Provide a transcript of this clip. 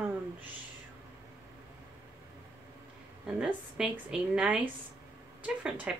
And this makes a nice different type